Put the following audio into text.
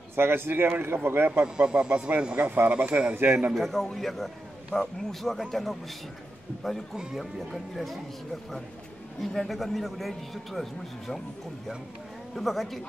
Saka chirika kakabva kauya pabasa paya zvakavhara basa iri harichaenda mberi. Kakauya musi wakatanga kusvika pane kombi yangu yakamira sei isingafambi. Ini ndakamira kudai ndichitotora zvimwe zvinhu zvangu mukombi yangu. Ndobva kati.